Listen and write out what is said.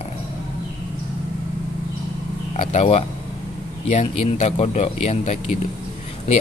Atawa yan intaqada yantakidu. Li.